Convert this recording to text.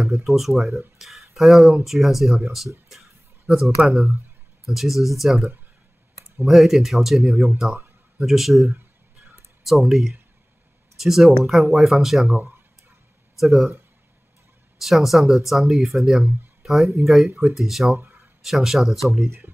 个多出来的，它要用 G 和西塔表示，那怎么办呢？其实是这样的，我们还有一点条件没有用到，那就是重力。其实我们看 y 方向哦，这个向上的张力分量，它应该会抵消向下的重力。